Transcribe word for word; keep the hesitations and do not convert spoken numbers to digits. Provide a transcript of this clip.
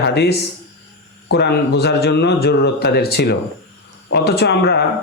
হাদিস, কোরআন বোঝার জন্য জরুরত তাদের ছিল। অথচ আমরা।